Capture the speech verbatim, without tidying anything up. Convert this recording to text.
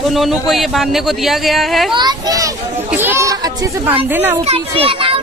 तो नोनू को ये बांधने को दिया गया है। इसको थोड़ा अच्छे से बांधे ना, वो पीछे।